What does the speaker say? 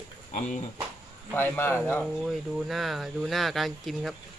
ไฟมาแล้ว โอ้ยดูหน้าดูหน้าการกินครับ